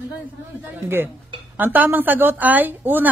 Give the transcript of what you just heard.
Sige. Ang tamang sagot ay una.